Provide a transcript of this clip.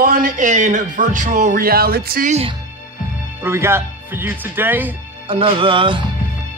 In virtual reality. What do we got for you today? Another